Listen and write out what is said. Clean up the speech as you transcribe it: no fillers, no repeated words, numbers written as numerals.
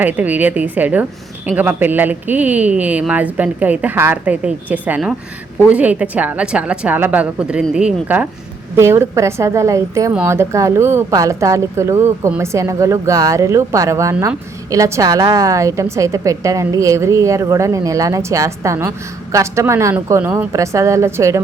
అయితే వీడియో తీశాడు. ఇంకా మా పిల్లలకి మా హస్బెండ్కి అయితే హారతి అయితే ఇచ్చేసాను. పూజ అయితే చాలా చాలా చాలా బాగా కుదిరింది. ఇంకా దేవుడికి ప్రసాదాలు అయితే మోదకాలు, పాలతాలికలు, కొమ్మశనగలు, గారెలు, పరవాన్నం ఇలా చాలా ఐటమ్స్ అయితే పెట్టానండి. ఎవ్రీ ఇయర్ కూడా నేను ఇలానే చేస్తాను. కష్టం అని అనుకోను ప్రసాదాలు చేయడం.